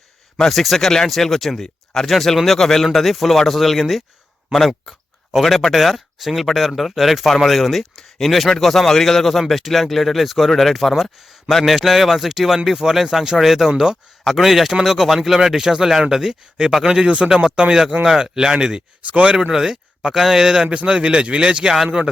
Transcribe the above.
మనకు 6 acre land సేల్కి వచ్చింది. అర్జెంట్ సేల్ ఉంది. ఒక వెల్ ఉంటుంది, full water source కలిగింది. మనం ఒకటే పట్టేదార్, సింగిల్ పట్టేదార్ ఉంటారు. డైరెక్ట్ ఫార్మర్ దగ్గర ఉంది. ఇన్వెస్ట్మెంట్ కోసం, అగ్రికల్చర్ కోసం best land. Clear score, direct farmer. మనకి National Highway 161B 4 line sanction ఏదైతే ఉందో, అక్కడ నుంచి జస్ట్ మనకి ఒక 1 కిలోమీటర్ డిస్టెన్స్లో ల్యాండ్ ఉంటుంది. ఈ పక్క నుంచి చూస్తుంటే మొత్తం ఈ రకంగా ల్యాండ్ ఇది స్క్వేర్ బిట్ ఉంటుంది. పక్కన ఏదైతే అనిపిస్తుందో అది విలేజ్. విలేజ్కి ఆనుకుని ఉంటుంది.